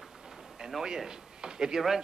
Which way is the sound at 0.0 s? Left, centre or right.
Centre.